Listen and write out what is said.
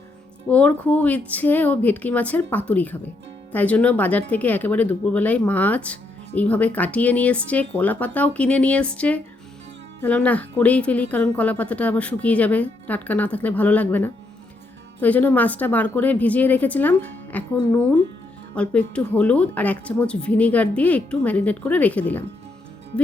ওর খুব ইচ্ছে ও ভেটকি মাছের পাতুরি খাবে, তাই জন্য বাজার থেকে একেবারে দুপুরবেলায় মাছ এইভাবে কাটিয়ে নিয়ে এসছে, কলা পাতাও কিনে নিয়ে এসছে। বললাম না করেই ফেলি, কারণ কলা পাতাটা আবার শুকিয়ে যাবে, টাটকা না থাকলে ভালো লাগবে না। তো এই জন্য মাছটা বার করে ভিজিয়ে রেখেছিলাম। এখন নুন, অল্প একটু হলুদ আর এক চামচ ভিনিগার দিয়ে একটু ম্যারিনেট করে রেখে দিলাম।